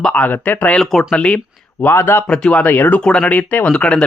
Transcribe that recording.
ಆಗುತ್ತೆ. ಟ್ರಯಲ್ ಕೋರ್ಟ್ನಲ್ಲಿ ವಾದ ಪ್ರತಿವಾದ ಎರಡೂ ಕೂಡ ನಡೆಯುತ್ತೆ. ಒಂದು ಕಡೆಯಿಂದ.